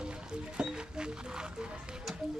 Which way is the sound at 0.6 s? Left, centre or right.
Right.